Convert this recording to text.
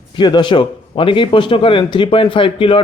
প্রিয় দর্শক, অনেকেই প্রশ্ন করেন 3.5 কিলো।